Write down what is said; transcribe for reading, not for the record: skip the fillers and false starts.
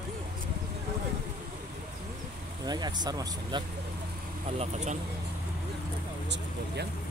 Demak, aksar mashinalar allaqachon chiqib bo'lgan.